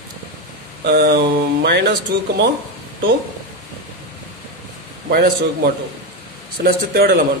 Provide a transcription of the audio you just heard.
Minus 2 comma 2, minus 2 comma 2. So next third element.